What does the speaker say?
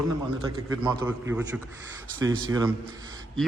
А не так, як від матових плівочок стає сірим. І